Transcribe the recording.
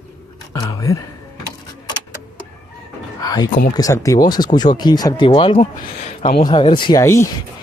A ver. Ay, como que se activó, se escuchó aquí, se activó algo. Vamos a ver si ahí.